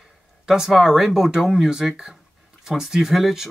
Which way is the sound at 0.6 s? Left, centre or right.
Centre.